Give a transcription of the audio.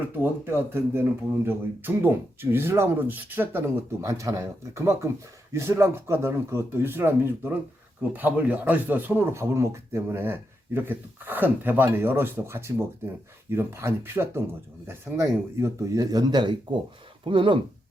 또 원대 같은 데는 보면 저거 중동 지금 이슬람으로 수출했다는 것도 많잖아요. 그만큼 이슬람 국가들은 그 또 이슬람 민족들은 그 밥을 여럿이서 손으로 밥을 먹기 때문에 이렇게 또 큰 대반에 여럿이서 같이 먹기 때문에 이런 반이 필요했던 거죠. 그러니까 상당히 이것도 연대가 있고 보면은.